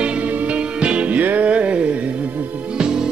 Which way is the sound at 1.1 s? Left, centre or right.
Right.